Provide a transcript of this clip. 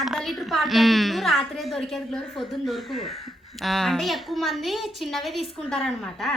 అర్ధ లీటర్ పాల ప్యాకెట్లు రాత్రే దొరికేది గ్లోరీ, పొద్దున్న దొరకవు. అంటే ఎక్కువ మంది చిన్నవే తీసుకుంటారనమాట.